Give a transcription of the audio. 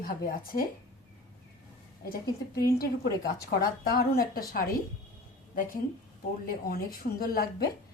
ভাবে আছে। এটা কিন্তু প্রিন্টের উপরে কাজ করা, দারুণ একটা শাড়ি। দেখেন, পরলে অনেক সুন্দর লাগবে।